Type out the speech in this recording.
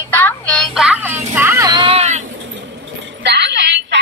8.000, xả hàng, xả hàng. Xả hàng.